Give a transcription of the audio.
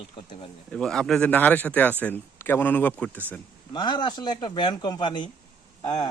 করতে পারবে। এবং আপনি যে নাহারের সাথে আছেন, কেমন অনুভব করতেছেন? নাহার আসলে একটা ব্র্যান্ড কোম্পানি। হ্যাঁ।